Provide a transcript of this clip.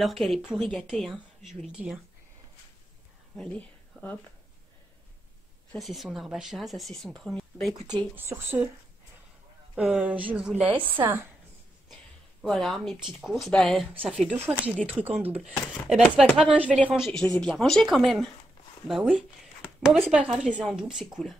Alors qu'elle est pourri gâtée, hein, je vous le dis. Hein. Allez, hop. Ça, c'est son arbre à chat, ça, c'est son premier. Bah écoutez, sur ce, je vous laisse. Voilà, mes petites courses. Ben, ça fait deux fois que j'ai des trucs en double. Eh ben, c'est pas grave, hein, je vais les ranger. Je les ai bien rangés quand même. Bah oui. Bon, bah c'est pas grave, je les ai en double, c'est cool.